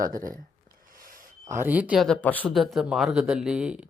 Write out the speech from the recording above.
ಆ ರೀತಿಯಾದ ಪರಿಶುದ್ಧತೆ ಮಾರ್ಗದಲ್ಲಿ.